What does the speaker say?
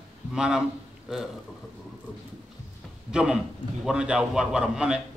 Maanaam jomam war na jaa war a mane.